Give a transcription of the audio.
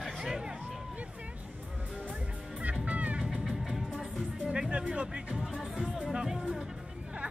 Kijk naar die.